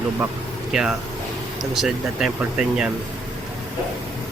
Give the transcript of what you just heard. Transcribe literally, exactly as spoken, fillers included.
Lubak. Kaya nag-decide na tayong palitan yan.